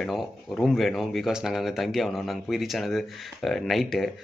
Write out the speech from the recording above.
வேணும், ரூம் வேணும். Because நாங்கள் அங்கே தங்கி ஆகணும். நாங்கள் போய் ரீச் ஆனது நைட்டு.